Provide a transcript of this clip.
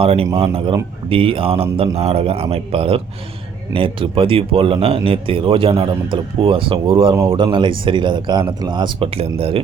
ஆரணி மாநகரம் டி ஆனந்தன் நாடக அமைப்பாளர். நேற்று பதிவு போடலன்னா, நேற்று ரோஜா நாடகத்தில் பூவாசம் ஒரு வாரமாக உடல்நிலை சரியில்லாத காரணத்தில் ஹாஸ்பிட்டலில் இருந்தார்.